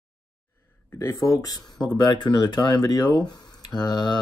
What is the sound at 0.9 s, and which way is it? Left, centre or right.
Speech, left.